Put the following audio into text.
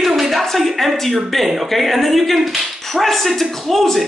Either way, that's how you empty your bin, okay? And then you can press it to close it.